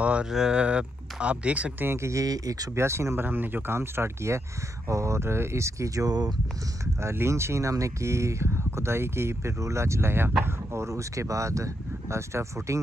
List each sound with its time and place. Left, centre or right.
0.0 s speech: centre
1.9 s speech: right
2.7 s speech: right
7.0 s speech: right